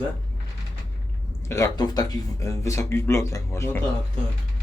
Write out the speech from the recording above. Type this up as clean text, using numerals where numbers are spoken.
Jak to w takich wysokich blokach właśnie. No tak.